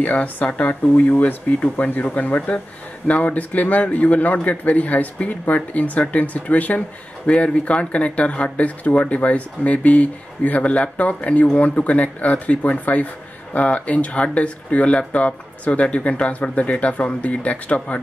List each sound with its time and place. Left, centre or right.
0.0 s speech: left